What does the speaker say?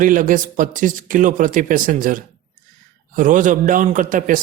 Luggage 25 kilo પ્રતિ passenger. રોજ up down કરતા.